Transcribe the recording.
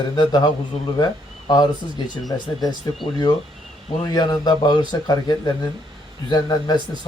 Daha huzurlu ve ağrısız geçirmesine destek oluyor. Bunun yanında bağırsak hareketlerinin düzenlenmesini